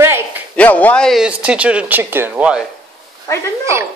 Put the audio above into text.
Black. Yeah, why is teacher the chicken? Why? I don't know.